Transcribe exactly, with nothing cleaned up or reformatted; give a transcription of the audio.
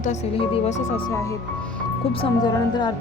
असेल, हे दिवसच असे आहेत. खूप समजवल्यानंतर.